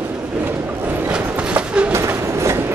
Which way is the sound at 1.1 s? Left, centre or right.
Centre.